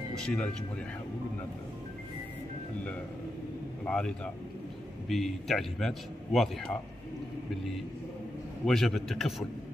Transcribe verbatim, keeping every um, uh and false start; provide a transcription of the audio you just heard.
والسيد رئيس الجمهورية حولوا لنا العريضة بتعليمات واضحة باللي وجب التكفل.